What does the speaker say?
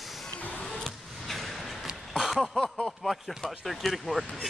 Oh my gosh, they're getting worse.